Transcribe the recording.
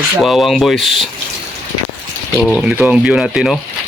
Wawang Boys. So, dito ang view natin, no.